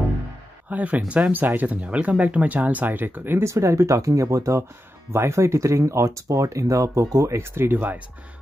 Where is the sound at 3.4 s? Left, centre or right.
Right.